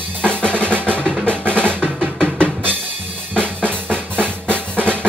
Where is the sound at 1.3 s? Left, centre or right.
Right.